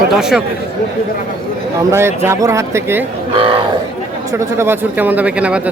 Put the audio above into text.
দর্শক, আমরা এই জাবরহাট থেকে ছোট ছোট বাছুর কেমন দামে কেনা বেচা।